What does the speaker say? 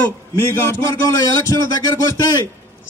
మీ వర్గంలో ఎలక్షన్ల దగ్గరకు వస్తే.